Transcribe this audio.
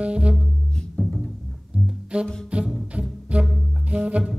(no speech)